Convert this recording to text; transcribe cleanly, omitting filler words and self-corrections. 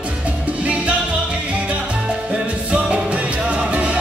Linda Guajira, el sol te llama.